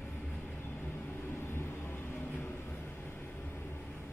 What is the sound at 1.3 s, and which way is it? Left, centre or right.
Vehicle, left.